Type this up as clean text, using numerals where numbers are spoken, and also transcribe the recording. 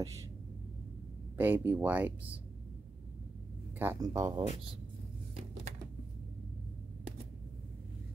Baby wipes, cotton balls.